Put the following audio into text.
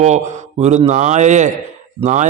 ഒരു നായ.